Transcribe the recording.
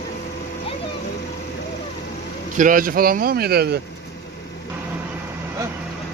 Kiracı falan var mıydı evde?